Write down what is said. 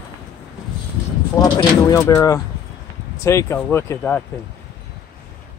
Flop it in the wheelbarrow. Take a look at that thing.